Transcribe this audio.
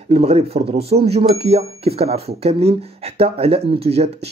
المغرب فرض رسوم جمركيه كيف كنعرفوا كاملين حتى على المنتوجات.